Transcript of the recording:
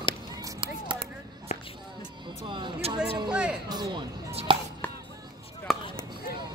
Thanks, partner. He was ready to play it. 5-1.